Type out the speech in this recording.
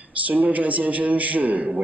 孙中山先生是。